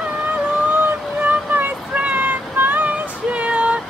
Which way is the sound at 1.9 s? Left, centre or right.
Right.